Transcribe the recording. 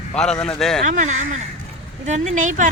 பாறை தானே இது? ஆமாண்ணா, ஆமாண்ணா. இது வந்து நெய் பாறை.